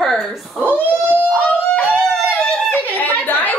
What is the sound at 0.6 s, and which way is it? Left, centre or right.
Speech, right.